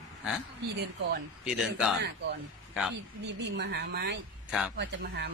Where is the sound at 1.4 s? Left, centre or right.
Centre.